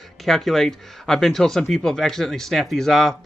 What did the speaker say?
Calculate. I've been told some people have accidentally snapped these off.